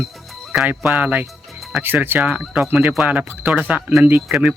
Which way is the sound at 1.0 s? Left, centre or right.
Right.